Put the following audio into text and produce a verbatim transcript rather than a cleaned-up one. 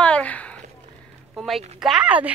Oh my God!